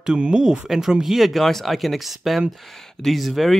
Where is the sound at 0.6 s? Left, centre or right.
Centre.